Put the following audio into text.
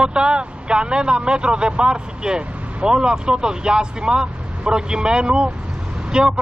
Κανένα μέτρο δεν πάρθηκε όλο αυτό το διάστημα προκειμένου και ο